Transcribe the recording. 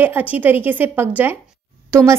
अच्छी तरीके से पक जाए। तो